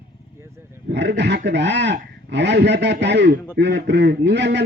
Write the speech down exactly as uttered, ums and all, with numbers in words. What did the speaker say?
ಹೊರಗೆ ಹಾಕದ. ಅವಾಗ ಹೇಳ್ತಾ ತಾಯಿ, ಇವತ್ತು ನೀ ಎಲ್ಲ.